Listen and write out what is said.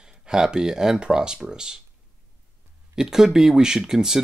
happy, and prosperous. It could be we should consider